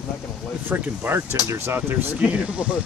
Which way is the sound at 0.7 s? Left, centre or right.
Right.